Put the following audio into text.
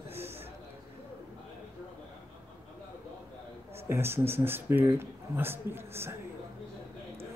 His essence and spirit must be the same.